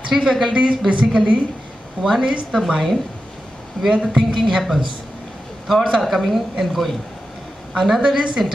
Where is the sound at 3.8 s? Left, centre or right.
Centre.